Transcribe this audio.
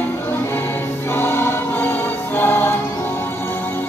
Indonesia.